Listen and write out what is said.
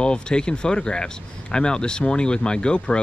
Taking photographs. I'm out this morning with my GoPro.